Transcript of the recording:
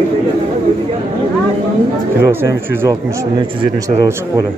Kilosi ham 360 mingdan 370 tadan chiqib qoladi.